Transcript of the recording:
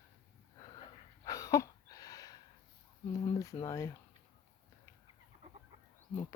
Ну, не знаю. Ну,